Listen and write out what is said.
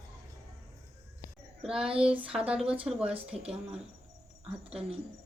প্রায় 7-8 বছর বয়স থেকে আমার হাতটা নেই।